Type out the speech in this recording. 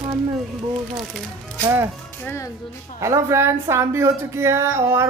है। Hello friends, शाम भी हो चुकी है और।